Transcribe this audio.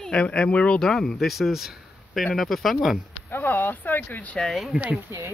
And we're all done. This has been another fun one. Oh, so good, Shane. Thank you.